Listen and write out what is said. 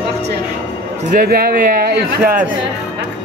Size de ya işler.